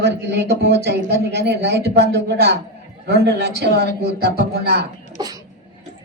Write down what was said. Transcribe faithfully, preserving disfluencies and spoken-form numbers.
ఎవరికి లేకపోవచ్చు ఆ ఇబ్బంది, కానీ రైతు బంధు కూడా రెండు లక్షల వరకు తప్పకుండా.